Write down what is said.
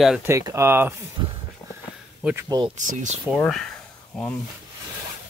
Got to take off which bolts? These four. 1,